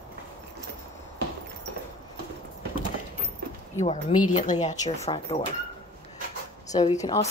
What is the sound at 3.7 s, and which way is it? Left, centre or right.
Speech, left.